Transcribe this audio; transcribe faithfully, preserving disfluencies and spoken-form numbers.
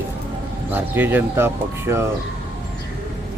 भारतीय जनता पक्ष.